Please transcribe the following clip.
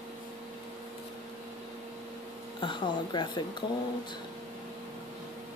A holographic gold.